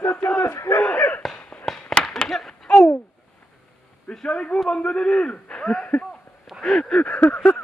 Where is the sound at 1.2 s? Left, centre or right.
Centre.